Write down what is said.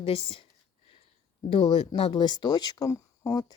Десь над листочком. От.